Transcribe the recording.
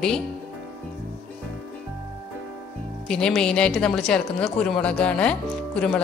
പിന്നെ മെയിനായിട്ട് നമ്മൾ ചേർക്കുന്നത് കുരുമുളകാണ്. കുരുമുളക്.